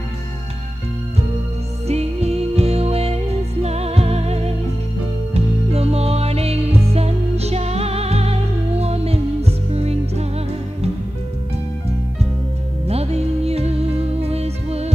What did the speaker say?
Seeing you is like the morning sunshine, warm in springtime. Loving you is worth.